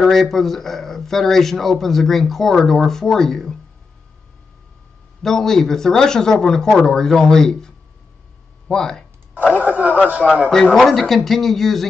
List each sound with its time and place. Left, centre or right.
0.0 s speech: centre
5.2 s speech: centre
9.3 s speech: right
10.5 s speech: centre